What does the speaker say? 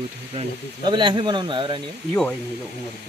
रानी। तपाईँले आफै बनाउनु भयो रानी? यो होइन, यो उनीहरूको।